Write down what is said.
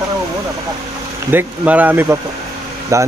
Tara mo muna, baka. Hindi, marami pa po.